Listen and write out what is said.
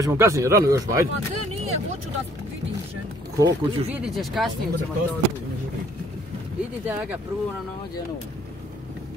Ćemo kasnije, rano još, pa ajde. Ma de nije, hoću da vidim ženu. Koliko ćeš? Vidit ćeš kasnije ćemo to. Vidi da ga prvo nam nađe ono.